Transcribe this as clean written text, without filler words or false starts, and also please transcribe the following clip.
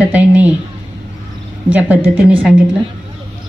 ताईंनी ज्या पद्धतीने सांगितलं.